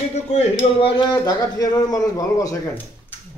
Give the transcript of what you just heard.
কিন্তু কই হিরো বাইরে ঢাকা থিয়েটারের মানুষ ভালোবাসে কেন?